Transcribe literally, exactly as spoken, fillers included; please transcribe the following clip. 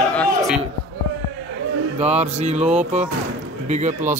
acht. Daar zien lopen. Big up Las.